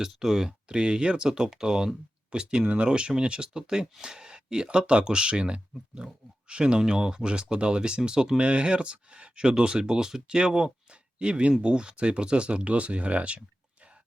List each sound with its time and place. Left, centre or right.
0.0 s speech: centre
0.8 s speech: centre